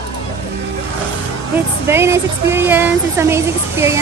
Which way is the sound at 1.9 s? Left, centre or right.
Centre.